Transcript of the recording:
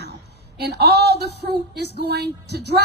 And all the fruit is going to drop.